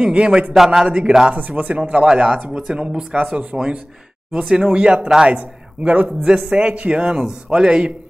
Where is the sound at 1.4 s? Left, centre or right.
Right.